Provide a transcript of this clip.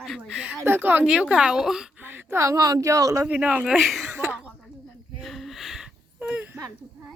ตะกองหิวเขา ท้องห้องโยกแล้วพี่น้องเลย บอกว่าก็อยู่บ้านเค็ง บ้านผู้ไทย